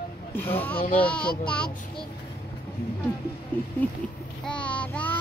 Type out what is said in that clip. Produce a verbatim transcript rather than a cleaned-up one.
No, no, no.